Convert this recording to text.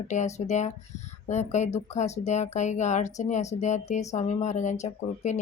असू द्या, काही दुःख असू द्या, काही अडचणी असू द्या, ते स्वामी महाराजांच्या कृपेने.